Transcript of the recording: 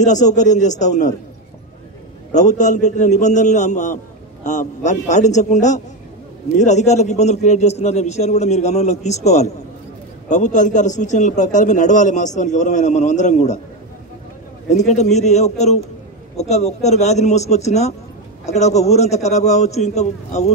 మీరు అసౌకర్యం చేస్తూ ఉన్నారు. ప్రభుత్వాలు పెట్టిన నిబంధనలు పాటించకుండా మీరు అధికారులకు ఇబ్బందులు క్రియేట్ చేస్తున్నారనే విషయాన్ని కూడా మీరు గమనంలోకి తీసుకోవాలి. ప్రభుత్వ అధికారుల సూచనల ప్రకారమే నడవాలి వాస్తవానికి ఎవరైనా మనం అందరం కూడా. ఎందుకంటే మీరు ఏ ఒక్కరు వ్యాధిని మోసుకొచ్చినా అక్కడ ఒక ఊరంతా ఖరాబ్ కావచ్చు, ఇంకా ఆ ఊరు.